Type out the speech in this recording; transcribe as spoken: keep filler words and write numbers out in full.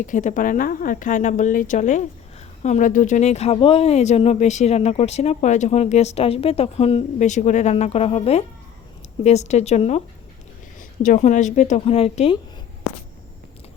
খেতে পারে না আর খায় না বললেই চলে। আমরা দুজনেই খাবো, এই জন্য বেশি রান্না করছি না। পরে যখন গেস্ট আসবে তখন বেশি করে রান্না করা হবে গেস্টের জন্য, যখন আসবে তখন আর কি।